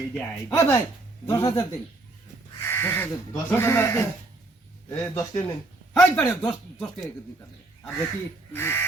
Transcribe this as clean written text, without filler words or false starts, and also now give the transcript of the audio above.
হ্যাঁ ভাই, 10,000 দিন, 10,000 দিন। 10,000 না, এ 10 টাকা নেন। হ্যাঁ পারে, 10 টাকা দিতে হবে। আপনি কি?